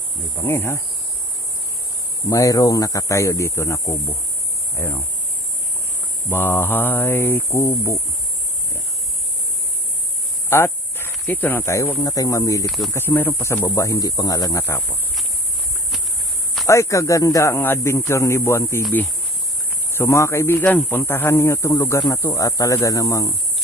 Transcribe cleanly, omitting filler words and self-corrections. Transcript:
May bangin ha. Mayroong nakatayo dito na kubo. Ayun o. Bahay kubo. Ayan. At dito na tayo, wag na tayong mamilit doon kasi mayroon pa sa baba, hindi pa nga lang natapos. Ay, kaganda ang adventure ni Buwan TV. So mga kaibigan, puntahan niyo itong lugar na to at talaga namang